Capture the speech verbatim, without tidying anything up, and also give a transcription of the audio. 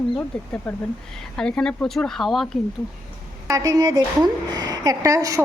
সুন্দর দেখতে পারবেন। আর এখানে প্রচুর হাওয়া কিন্তু। স্টার্টিংয়ে দেখুন একটা।